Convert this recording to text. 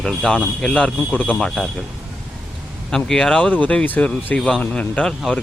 தானம் எல்லாருக்கும் கொடுக்க மாட்டார்கள். நமக்கு யாராவது உதவி செய்வாங்க என்றால் அவர்கள்.